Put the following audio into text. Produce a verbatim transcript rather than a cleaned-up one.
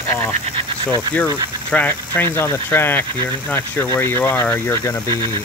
Off. So if your track train's on the track, you're not sure where you are, you're gonna be.